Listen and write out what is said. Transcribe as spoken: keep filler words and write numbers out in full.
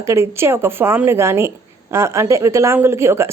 అక్కడ ఇచ్చే ఒక ఫామ్ని కానీ, అంటే వికలాంగులకి ఒక.